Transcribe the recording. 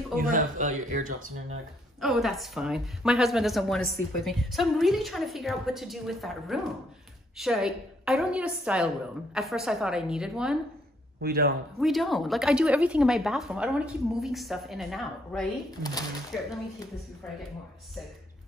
You have your eardrops in your neck. Oh, that's fine. My husband doesn't want to sleep with me. So I'm really trying to figure out what to do with that room. Should I? I don't need a style room. At first I thought I needed one. We don't. We don't. Like, I do everything in my bathroom. I don't want to keep moving stuff in and out, right? Mm-hmm. Here, let me take this before I get more sick.